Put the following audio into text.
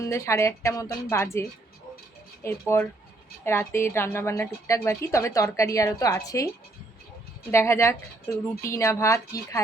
সন্ধ্যে 1:30 মতন বাজে। এরপর রাতে রান্নাবান্না টুকটাক বাকি, তবে তরকারি আরও তো আছেই। দেখা যাক রুটি না ভাত কী খায়।